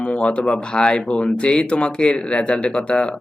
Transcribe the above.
অথবা ভাই বোন যেই তোমাকে রেজাল্টের কথা।